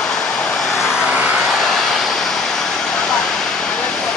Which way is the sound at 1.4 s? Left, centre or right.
Centre.